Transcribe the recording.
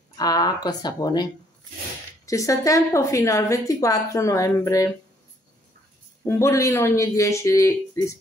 A acqua e sapone. Ci sta tempo fino al 24 novembre. Un bollino ogni 10.